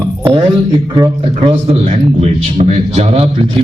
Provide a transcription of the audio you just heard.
All across the language, মানে যারা পৃথিবী।